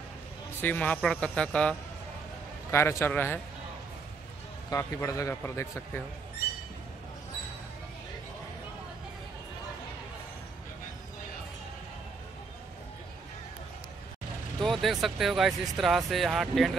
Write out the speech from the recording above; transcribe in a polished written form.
शिव महापुराण कथा का कार्य चल रहा है, काफ़ी बड़ा जगह पर देख सकते हो। तो देख सकते हो गाइस इस तरह से यहाँ टेंट।